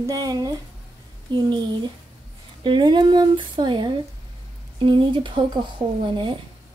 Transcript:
Then you need aluminum foil, and you need to poke a hole in it.